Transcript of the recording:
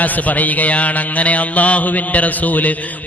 പറയുകയാണ്, അങ്ങനെ അള്ളാഹുവിന്റെ റസൂല്.